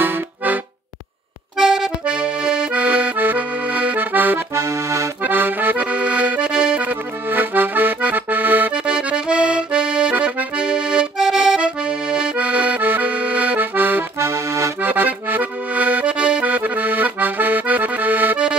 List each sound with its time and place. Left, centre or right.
1.6 s accordion: centre
2.0 s accordion: right
4.0 s accordion: right
5.8 s accordion: right
7.2 s accordion: right
8.7 s accordion: right
13.6 s accordion: right
16.4 s accordion: right